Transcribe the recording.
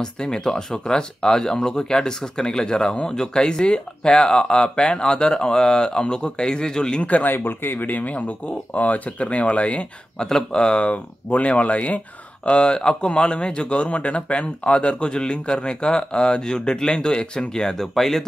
नमस्ते, मैं तो अशोक राज। आज हम लोग को क्या डिस्कस करने के लिए जा रहा हूँ, जो कैसे पैन आधार हम लोग को कैसे जो लिंक करना है बोल के वीडियो में हम लोग को चेक करने वाला है, मतलब बोलने वाला है। आपको मालूम है जो गवर्नमेंट है ना, पैन आधार को जो लिंक करने का जो डेडलाइन तो एक्सटेंड किया है, तो पहले।